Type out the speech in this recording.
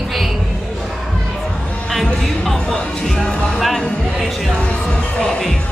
And you are watching Black Visions TV.